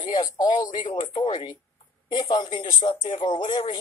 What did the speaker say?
He has all legal authority if I'm being disruptive or whatever.